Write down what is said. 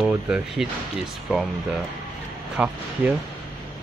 The heat is from the cup here.